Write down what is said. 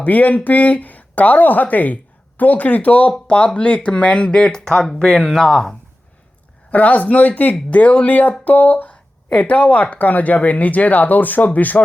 BNP কারো হাতেই প্রকৃত পাবলিক ম্যান্ডেট থাকবে না। রাজনৈতিক দেউলিয়াত্ব এটাও আটকানো যাবে। নিজের আদর্শ বিসর্জন।